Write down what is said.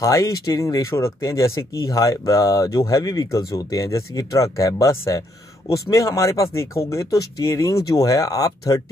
High steering ratio रखते हैं, जैसे कि हाई जो हैवी व्हीकल्स होते हैं, जैसे कि ट्रक है, बस है, उसमें हमारे पास देखोगे तो स्टीयरिंग जो है आप 30